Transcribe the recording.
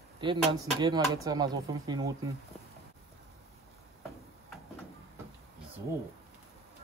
Dem Ganzen geben wir jetzt einmal so 5 Minuten. So.